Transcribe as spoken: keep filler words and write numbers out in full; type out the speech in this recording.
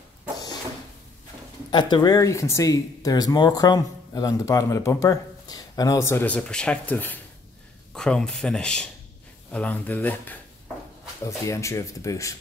At the rear you can see there's more chrome along the bottom of the bumper, and also there's a protective chrome finish along the lip of the entry of the boot.